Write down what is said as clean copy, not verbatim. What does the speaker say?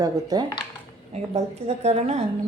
ಆಗುತ್ತೆ. ಹಾಗೆ ಬಲ್ತಿದ ಕಾರಣ.